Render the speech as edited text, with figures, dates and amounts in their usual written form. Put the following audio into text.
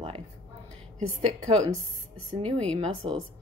Life. His thick coat and sinewy muscles.